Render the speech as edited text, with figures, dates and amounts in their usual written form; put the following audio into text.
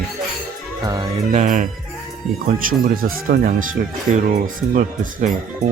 다 옛날 이 건축물에서 쓰던 양식을 그대로 쓴 걸 볼 수가 있고.